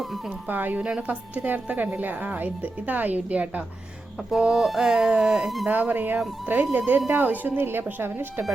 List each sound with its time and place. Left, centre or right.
0.5 s speech: right
0.8 s a woman's voice: centre
4.3 s speech: centre
5.7 s speech: right